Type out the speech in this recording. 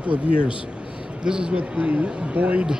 Couple of years. This is with the Boyd.